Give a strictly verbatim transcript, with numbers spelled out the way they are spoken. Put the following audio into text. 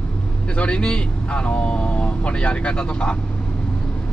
で、それに、あのー、このやり方とか。